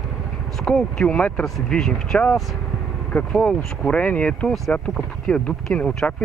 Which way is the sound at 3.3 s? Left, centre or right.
Centre.